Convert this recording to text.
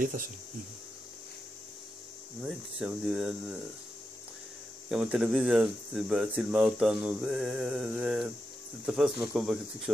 היית שם. הייתי שם, גם הטלוויזיה צילמה אותנו, וזה תפס מקום בתקשורת.